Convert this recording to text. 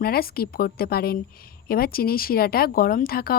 আপনারা স্কিপ করতে পারেন। এবার চিনির শিরাটা গরম থাকা